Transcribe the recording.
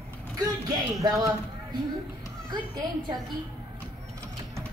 Good game, Bella. Good game, Chucky.